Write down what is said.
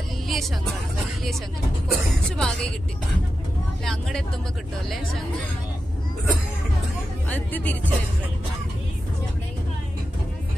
വലിയ ശംഖാണ്, വലിയ ശംഖ്. കുറച്ച് ഭാഗേ കിട്ടി അല്ലെ? അങ്ങോട്ട് എത്തുമ്പോ കിട്ടും അല്ലേ ശംഖ്? അത് തിരിച്ചു വരുമ്പോൾ.